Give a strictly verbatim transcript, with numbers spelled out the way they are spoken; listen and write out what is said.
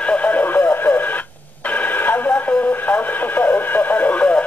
Stefan Umberto. Angela Felix eins Peter Stefan Umberto.